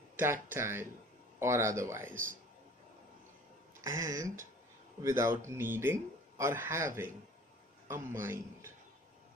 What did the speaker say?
tactile or otherwise, and without needing or having a mind.